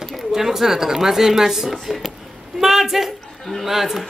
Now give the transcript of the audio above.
邪魔くさなったから混ぜます。混ぜ混ぜ。